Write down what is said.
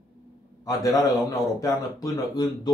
aderarea la Uniunea Europeană până în